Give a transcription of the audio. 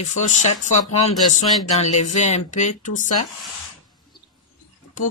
Il faut chaque fois prendre soin d'enlever un peu tout ça pour